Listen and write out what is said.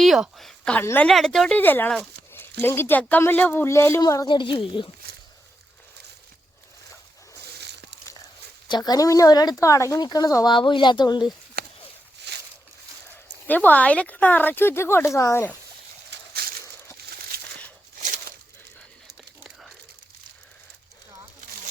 അയ്യോ, കണ്ണന്റെ അടുത്തോട്ട് ചെല്ലണം, ഇല്ലെങ്കിൽ ചെക്കൻ വല്ല പുല്ലേലും മറിഞ്ഞടിച്ച് വീഴും. ചെക്കന് പിന്നെ ഒരിടത്തും അടങ്ങി നിൽക്കണ സ്വഭാവം ഇല്ലാത്തതുകൊണ്ട് ഇത് വായിലൊക്കെ നിറച്ചു വെച്ചേക്കോട്ടെ സാധനം.